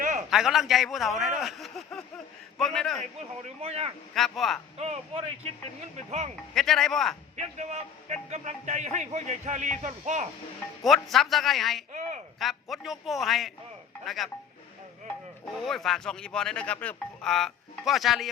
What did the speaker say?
ให้กำลังใจผู้เฒ่าหน่อยเด้อ เบิ่งหน่อยเด้อ ผู้เฒ่านี่บ่ยาก ครับพ่อ เออ บ่ได้คิดเป็นเงินเป็นทอง เฮ็ดจั่งใดพ่อ เพียงแต่ว่าเป็นกำลังใจให้พ่อใหญ่ชาลีซั่นพ่อ กดซับสไครบ์ให้ เออ ครับ กดยกโป้ให้ เออ นะครับ เออ เออ เออ โอ้ย ฝากช่องอีพ่อหน่อยเด้อครับเด้อ พ่อชาลี